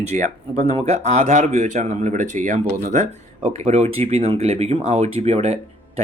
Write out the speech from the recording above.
ചെയ്യാം. അപ്പം നമുക്ക് ആധാർ ഉപയോഗിച്ചാണ് നമ്മളിവിടെ ചെയ്യാൻ പോകുന്നത്. ഓക്കെ, ഒരു OTP നമുക്ക് ലഭിക്കും. ആ OTP അവിടെ.